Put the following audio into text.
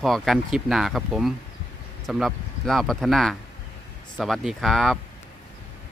พ้อกันคลิปหน้าครับผม สำหรับลาวพัฒนา สวัสดีครับ